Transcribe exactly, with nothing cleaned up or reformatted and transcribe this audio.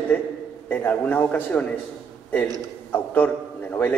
En algunas ocasiones, el autor de novela.